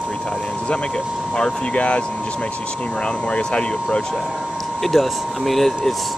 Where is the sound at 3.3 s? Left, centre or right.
Left.